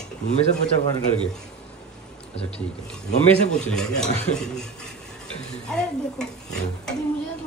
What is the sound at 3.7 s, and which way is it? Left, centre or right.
Stir, centre.